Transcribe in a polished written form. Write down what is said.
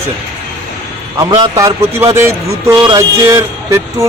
আমরা তার প্রতিবাদে দ্রুত রাজ্যের পেট্রোল।